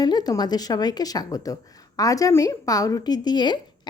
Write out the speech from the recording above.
তোমাদের সবাইকে স্বাগত। আজ আমি পাউরুটি দিয়ে